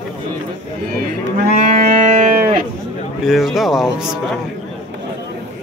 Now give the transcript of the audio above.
Берді ал 61-ге.